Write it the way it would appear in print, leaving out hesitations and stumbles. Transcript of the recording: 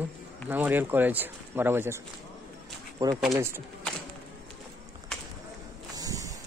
Memorial college, Barabazar, পুরো কলেজটা।